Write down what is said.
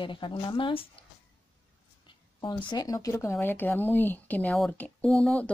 Voy a dejar una más. 11, no quiero que me vaya a quedar muy, que me ahorque. 1,